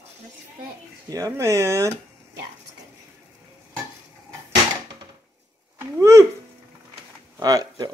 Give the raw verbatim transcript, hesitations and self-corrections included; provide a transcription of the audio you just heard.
This fit? Yeah, man. Yeah, it's good. Woo! All right, they're